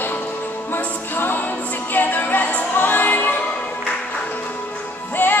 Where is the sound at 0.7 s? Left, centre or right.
Left.